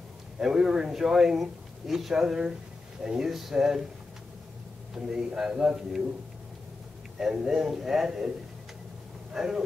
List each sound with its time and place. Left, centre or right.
0.4 s a man's voice: centre
4.9 s a man's voice: centre
7.2 s a man's voice: centre
9.3 s speech: centre